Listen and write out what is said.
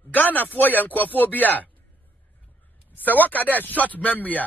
Ghanafoɔ yɛ nkurɔfoɔ bi a sɛ wɔka dɛ short memory a.